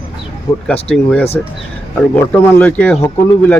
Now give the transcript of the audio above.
Vote casting হৈ আছে আৰু বৰ্তমানলৈকে সকলোবিলাক।